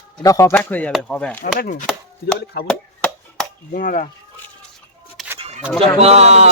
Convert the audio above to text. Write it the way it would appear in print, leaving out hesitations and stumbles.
এটা হব্যাক হয়ে যাবে, হবে। তুই বলি খাবো। বোনারা।